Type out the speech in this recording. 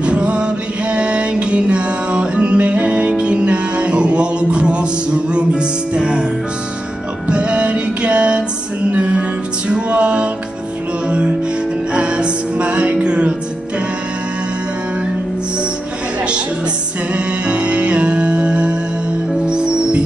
Probably hanging out and making eyes. Oh, all across the room he stares. I bet he gets the nerve to walk the floor and ask my girl to dance. She'll say yes.